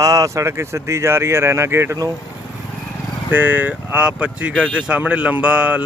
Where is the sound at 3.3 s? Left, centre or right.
Right.